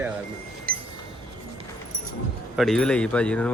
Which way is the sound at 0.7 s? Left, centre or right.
Right.